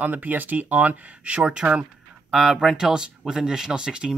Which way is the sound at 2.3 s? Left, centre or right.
Centre.